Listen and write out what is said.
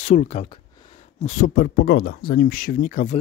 Sulkalk. No super pogoda. Zanim siewnika